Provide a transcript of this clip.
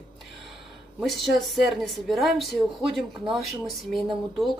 Мы сейчас с Эрни собираемся и уходим к нашему семейному доктору.